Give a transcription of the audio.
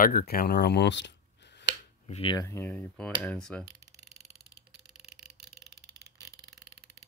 Geiger counter almost. Yeah, you pull it and it's a.